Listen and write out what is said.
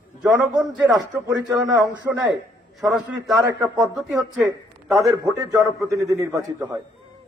জনগণ যে রাষ্ট্র পরিচালনায় অংশ নেয় সরাসরি, তার একটা পদ্ধতি হচ্ছে তাদের ভোটে জনপ্রতিনিধি নির্বাচিত হয়।